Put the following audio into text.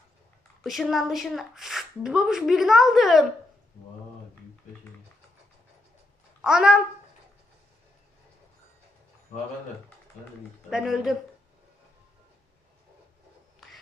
Işınlandı ışınlandı. Babuş, birini aldım. Vay, büyük beceri. Anam. Ha, ben de. Ben de bir iki tane. Ben öldüm.